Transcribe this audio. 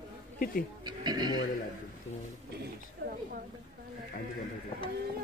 किती?